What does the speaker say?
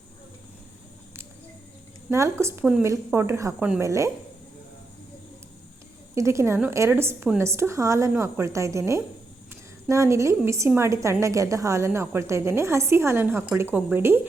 4 spoon milk powder ಹಾಕೊಂಡ್ಮೇಲೆ ಇದಕ್ಕೆ ನಾನು 2 ಸ್ಪೂನ್ನಷ್ಟು ಹಾಲನ್ನು ಹಾಕ್ಕೊಳ್ತಾ ಇದ್ದೇನೆ. ನಾನಿಲ್ಲಿ ಬಿಸಿ ಮಾಡಿ ತಣ್ಣಗೆ ಆದ ಹಾಲನ್ನು ಹಾಕ್ಕೊಳ್ತಾ ಇದ್ದೇನೆ. ಹಸಿ ಹಾಲನ್ನು ಹಾಕ್ಕೊಳ್ಳಿಕ್ಕೆ ಹೋಗಬೇಡಿ.